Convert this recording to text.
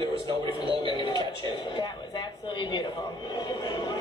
There was nobody from Logan going to catch him. That was absolutely beautiful.